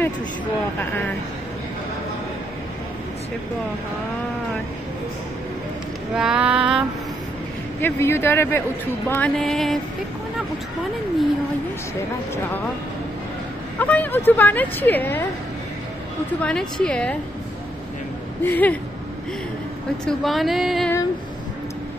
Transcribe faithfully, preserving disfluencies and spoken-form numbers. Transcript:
توش واقعا. چه باحال. و یه ویو داره به اتوبان، فکر کنم اتوبان نیایشه بچه ها. آقا این اتوبانه چیه؟ اتوبانه چیه؟ اتوبان.